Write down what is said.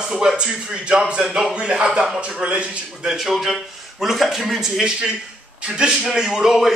To work 2-3 jobs and don't really have that much of a relationship with their children. We look at community history. Traditionally, you would always